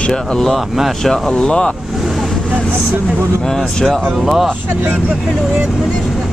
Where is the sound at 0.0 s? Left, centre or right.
Centre.